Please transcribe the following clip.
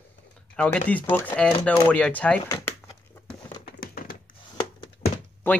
I'll get these books and the audio tape. Blink.